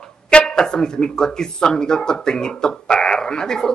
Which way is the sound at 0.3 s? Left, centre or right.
Left.